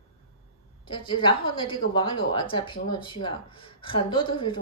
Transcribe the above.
然后呢，这个网友啊，在评论区啊，很多都是这种。